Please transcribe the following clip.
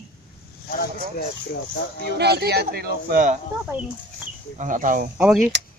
Nah, itu triloba. Itu apa ini? Ah, nggak tahu. Apa lagi?